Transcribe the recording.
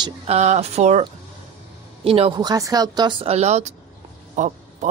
For, you know, who has helped us a lot.